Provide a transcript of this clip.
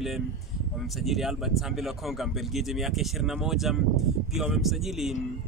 Wamemsajili Albert Sambi Lokonga, Mbelgiji, miaka 21. Pia wamemsajili.